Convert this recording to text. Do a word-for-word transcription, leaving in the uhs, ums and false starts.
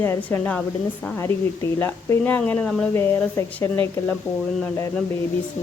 വിചാരിച്ചുകൊണ്ട് അവിടുന്ന് സാരി കിട്ടിയില്ല. പിന്നെ അങ്ങനെ നമ്മൾ വേറെ സെക്ഷനിലേക്കെല്ലാം പോകുന്നുണ്ടായിരുന്നു ബേബീസിന്റെ.